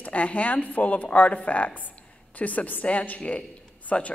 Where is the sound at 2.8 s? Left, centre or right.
Left.